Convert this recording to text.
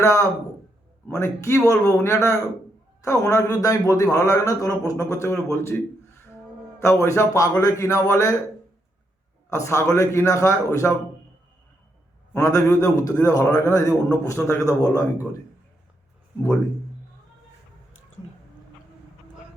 মানে কি বলবো, উনি একটা, তা ওনার বিরুদ্ধে আমি বলতে ভালো লাগে না, তোমরা প্রশ্ন করছে বলে বলছি। তা ওইসব পাগলে কিনা বলে আর ছাগলে কিনা খায়, ওইসব ওনাদের বিরুদ্ধে উত্তর দিতে ভালো লাগে না। যদি অন্য প্রশ্ন থাকে তো বলো, আমি করি বলি।